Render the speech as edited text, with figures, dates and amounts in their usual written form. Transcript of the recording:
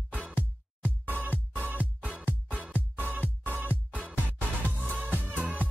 (no speech)